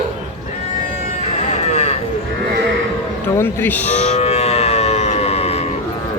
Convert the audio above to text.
এটা 29।